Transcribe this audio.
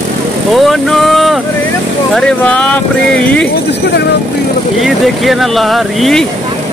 Oh no, अरे बाप रे, ये देखिए ना लहर, ये।